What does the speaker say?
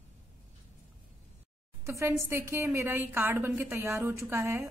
तो फ्रेंड्स देखिए, मेरा ये कार्ड बनके तैयार हो चुका है।